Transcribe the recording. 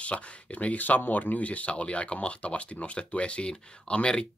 Esimerkiksi Some More Newsissa oli aika mahtavasti nostettu esiin.